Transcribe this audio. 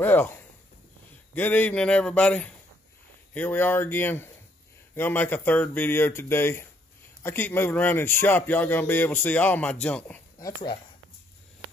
Well, good evening, everybody. Here we are again. We're gonna make a third video today. I keep moving around in the shop. Y'all gonna be able to see all my junk. That's right.